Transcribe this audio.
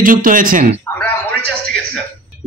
যুক্ত হয়েছেন? আমরা মরিশাস থেকে স্যার।